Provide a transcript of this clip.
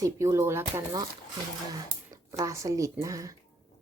10 ยูโรแล้วกันเนาะนี่ค่ะปลาสลิดนะคะ